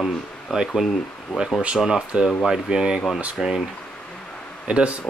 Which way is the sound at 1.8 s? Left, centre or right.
Centre.